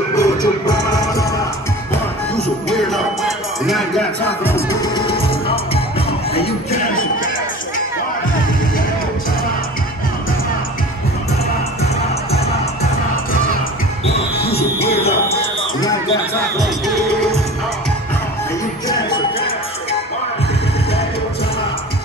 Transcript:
You's a weirdo, and I ain't got time for no. And you cash. You's a weirdo, and I ain't got time for no. And you cash.